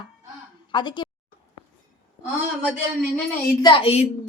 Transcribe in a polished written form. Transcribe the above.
ಅದಕ್ಕೆ. ಮಧ್ಯಾಹ್ನ ನಿನ್ನೆನೆ ಇದ್ದ.